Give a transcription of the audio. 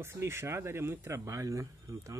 Se lixar daria muito trabalho, né? Então.